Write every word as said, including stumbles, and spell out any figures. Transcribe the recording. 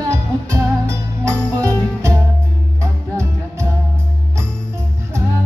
Aku tak memberikan kata-kata.